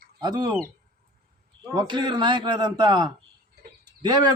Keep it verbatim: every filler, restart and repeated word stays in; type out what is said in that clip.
ಅದು ಒಕ್ಕಲಿಗರ ನಾಯಕರಾದಂಥ ದೇವೇ.